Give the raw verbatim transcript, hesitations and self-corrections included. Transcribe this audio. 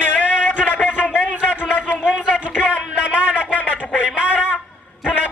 Leo tunapozungumza tunazungumza tukiwa mna maana kwamba tuko imara, tuna.